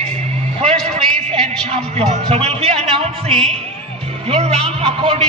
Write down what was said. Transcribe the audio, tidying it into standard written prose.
First place and champion. So we'll be announcing your rank according